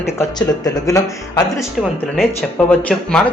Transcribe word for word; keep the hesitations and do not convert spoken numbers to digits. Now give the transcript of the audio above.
ఖర్చులు తొలగున అదృష్టవంతులనే చెప్పవచ్చు. మన.